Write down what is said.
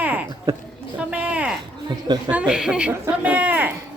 พ่อแม่ พ่อแม่